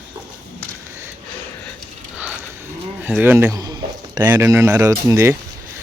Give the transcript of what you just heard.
ఇదిగోండి టైం 2:30 అవుతుంది.